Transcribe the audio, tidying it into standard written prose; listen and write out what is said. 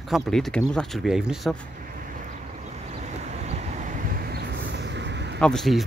Can't believe the gimbal's actually behaving itself. Obviously he's